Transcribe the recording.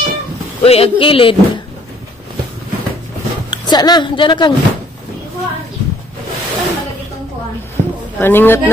Uy, agkilid. Sa na, diyan na kang. Paningot na.